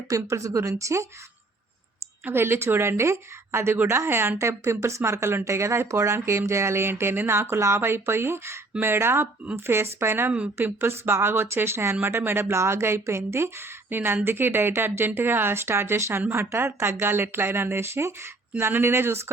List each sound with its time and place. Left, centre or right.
0.1 s speech: right
2.2 s speech: right
10.3 s speech: right